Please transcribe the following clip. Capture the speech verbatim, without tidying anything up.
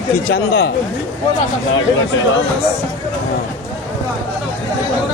কি চান্দা?